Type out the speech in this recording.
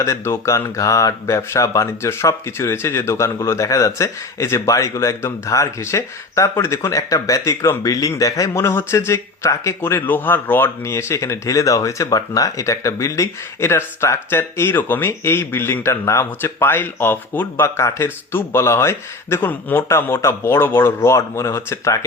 তাদের দোকান ঘাট, ব্যবসা বাণিজ্য সবকিছু রয়েছে। যে দোকানগুলো দেখা যাচ্ছে, এই যে বাড়িগুলো একদম ধার ঘেঁষে। তারপরে দেখুন একটা ব্যতিক্রম বিল্ডিং দেখায়, মনে হচ্ছে যে ট্রাকে করে লোহার রড নিয়ে এসে এখানে ঢেলে দেওয়া হয়েছে, বাট না, এটা একটা বিল্ডিং। এটার স্ট্রাকচার এইরকমই। এই বিল্ডিংটার নাম হচ্ছে pile of would বা কাঠের স্তূপ বলা হয়। দেখুন মোটা মোটা বড় বড় রড মনে হচ্ছে ট্রাকে।